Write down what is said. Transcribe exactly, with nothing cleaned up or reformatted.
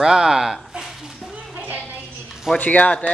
Right. What you got there?